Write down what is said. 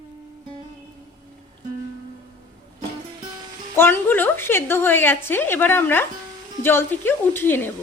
কর্নগুলো সেদ্ধ হয়ে গেছে, এবার আমরা জল থেকে উঠিয়ে নেব।